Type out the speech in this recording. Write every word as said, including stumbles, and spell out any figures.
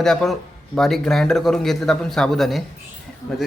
आपण बारीक ग्राइंडर करून घेतलेत आपण साबुदाणे. म्हणजे.